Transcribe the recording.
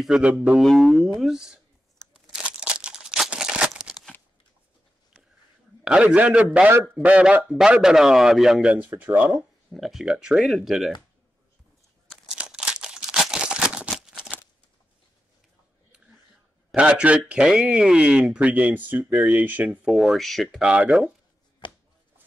For the Blues. Alexander Barabanov, Young Guns for Toronto. Actually got traded today. Patrick Kane, pregame suit variation for Chicago.